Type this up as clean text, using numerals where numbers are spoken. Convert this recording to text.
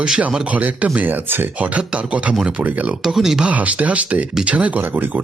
বয়সী আমার ঘরে একটা মেয়ে আছে। হঠাৎ তার কথা মনে পড়ে গেল। তখন ইভা হাসতে হাসতে বিছানায় গড়াগড়ি।